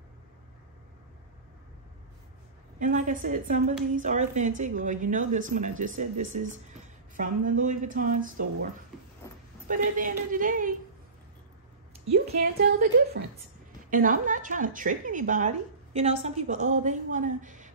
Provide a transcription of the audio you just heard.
And like I said, some of these are authentic. Well, you know this one, I just said this is from the Louis Vuitton store. But at the end of the day, you can't tell the difference. And I'm not trying to trick anybody. You know, some people, oh, they want to